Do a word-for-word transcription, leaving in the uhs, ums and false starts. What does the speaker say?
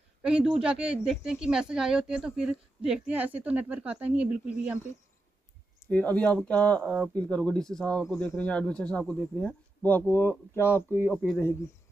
कहीं दूर जाके देखते हैं कि मैसेज आए होते हैं तो फिर देखते हैं, ऐसे तो नेटवर्क आता ही नहीं है बिल्कुल भी यहाँ पे। फिर अभी आप क्या अपील करोगे? डी सी साहब आपको देख रहे हैं या एडमिनिस्ट्रेशन आपको देख रहे हैं, वो आपको क्या आपकी अपील रहेगी?